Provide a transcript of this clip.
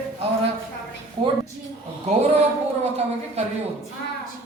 ಅವರ ಕೋಡ್ ಗೌರವಪೂರ್ವಕವಾಗಿ ಕರೆಯುವುದು.